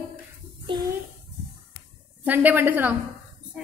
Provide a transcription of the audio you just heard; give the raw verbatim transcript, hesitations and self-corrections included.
T. Sunday Monday सुनाओ।